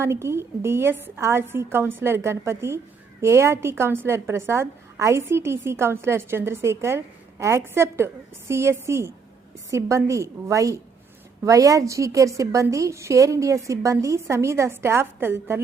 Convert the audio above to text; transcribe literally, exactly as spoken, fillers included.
D S R C counsellor Ganapathi, A R T counsellor Prasad, I C T C counsellor Chandrasekhar, accept C S C సిబ్బంది, why YRG care సిబ్బంది, share India సిబ్బంది, సమీద staff తదితరులు.